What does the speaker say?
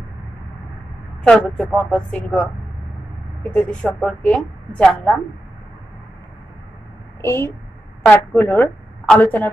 সর্বোচ্চ পর্বতশৃঙ্গ ইত্যাদি সম্পর্কে জানলাম। এই পাঠগুলোর আলোচনা।